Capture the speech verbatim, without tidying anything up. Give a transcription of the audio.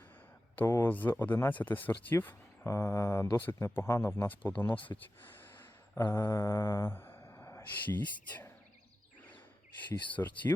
То з одинадцяти сортів е, досить непогано в нас плодоносить шість. шість сортів.